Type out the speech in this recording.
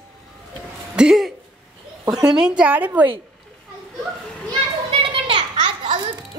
ഒരു മീൻ ചാടിപ്പോയി.